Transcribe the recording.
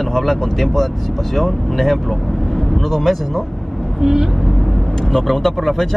Nos hablan con tiempo de anticipación. Un ejemplo, unos 2 meses, ¿no? Nos preguntan por la fecha.